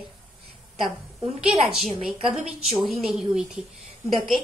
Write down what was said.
तब उनके राज्य में कभी भी चोरी नहीं हुई थी, डकैत।